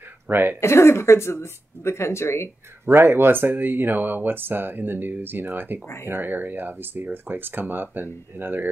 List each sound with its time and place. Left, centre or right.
0.3 s speech: right
0.6 s speech: left
2.8 s speech: right